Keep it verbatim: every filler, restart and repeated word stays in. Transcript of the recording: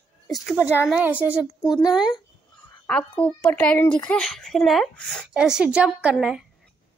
इसके ऊपर जाना है, ऐसे ऐसे कूदना है। आपको ऊपर ट्राइडेंट दिख रहा है, फिर ना ऐसे जंप करना है।